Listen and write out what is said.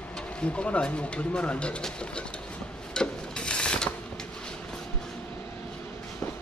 이거 꺼봐라. 이거 보지 마라.